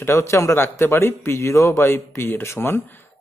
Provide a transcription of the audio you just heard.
সেটা হচ্ছে আমরা রাখতে পারি P0 by P এটা সমান।